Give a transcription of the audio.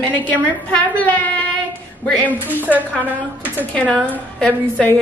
Dominican Republic. We're in Punta Cana, however you say